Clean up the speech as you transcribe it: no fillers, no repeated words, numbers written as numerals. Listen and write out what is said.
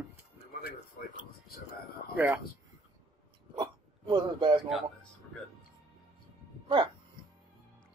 One thing with flavor wasn't so bad about hot sauce. Wasn't as bad as normal. Got this. We're good. Yeah.